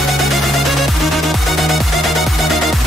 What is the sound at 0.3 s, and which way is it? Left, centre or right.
Music, centre.